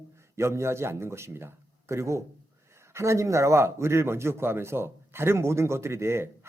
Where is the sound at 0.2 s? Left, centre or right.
Right.